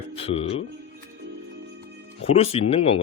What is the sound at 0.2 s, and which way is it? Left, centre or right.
Music, centre.